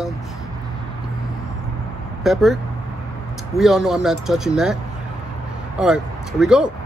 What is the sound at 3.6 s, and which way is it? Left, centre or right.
Speech, centre.